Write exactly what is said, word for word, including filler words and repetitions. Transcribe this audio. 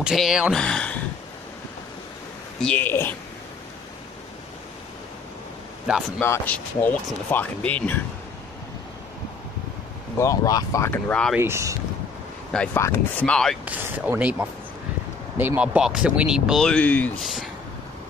Town. Yeah. Nothing much. Well, what's in the fucking bin? Got rough fucking rubbish. No fucking smokes. I need my need my box of Winnie Blues.